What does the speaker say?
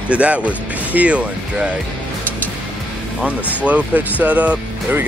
Dude, that was peeling drag. On the slow pitch setup. There we